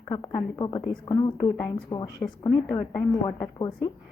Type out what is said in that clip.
Cup కందిపప్పు తీసుకుని 2 times wash చేసుకుని third time water పోసి.